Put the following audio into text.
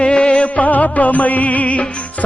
పాపమై.